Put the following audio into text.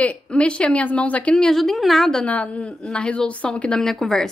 Mexer as minhas mãos aqui não me ajuda em nada na resolução aqui da minha conversa.